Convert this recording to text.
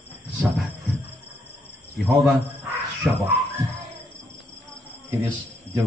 Sabbath. Jehovah Shabbat. It is the